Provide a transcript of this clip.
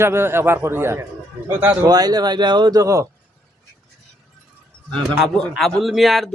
একবার করিয়া। ও আইলে পাইবা, ও দেখো। আবুল মিয়ার।